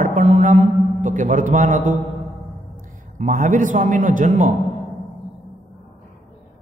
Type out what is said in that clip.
બાળપણનું નામ તો કે વર્ધમાન હતું. મહાવીર સ્વામીનો જન્મ.